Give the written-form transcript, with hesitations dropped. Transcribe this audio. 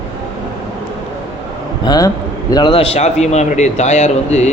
இதனால தான் ஷாஃபி இமாமினுடைய தாயார் வந்து